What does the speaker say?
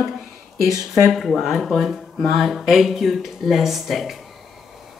És februárban már együtt lesztek.